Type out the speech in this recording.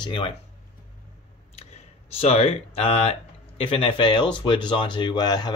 Anyway, so FNFALs were designed to have